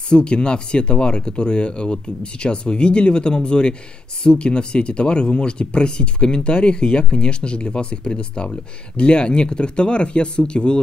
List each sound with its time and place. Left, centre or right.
0.1 s speech: left